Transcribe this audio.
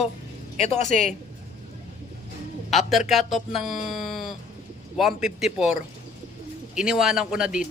Ito kasi, after cut off ng 154, iniwanan ko na dito.